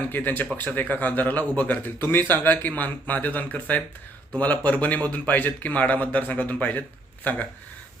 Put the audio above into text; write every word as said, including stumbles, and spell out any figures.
आणखी त्यांच्या पक्षात एका खासदाराला उभं करतील. तुम्ही सांगा की मान महादेव जानकर साहेब तुम्हाला परभणीमधून पाहिजेत की माढा मतदारसंघातून पाहिजेत, सांगा.